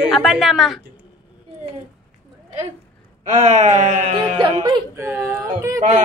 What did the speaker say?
Apa nama?